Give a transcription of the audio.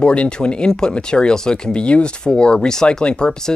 Into an input material so it can be used for recycling purposes.